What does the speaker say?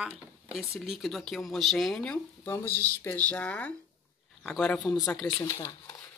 Esse líquido aqui homogêneo, vamos despejar. Agora vamos acrescentar.